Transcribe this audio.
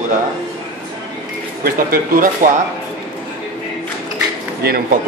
Questa apertura qua viene un po'